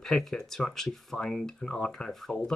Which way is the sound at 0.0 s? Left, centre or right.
Centre.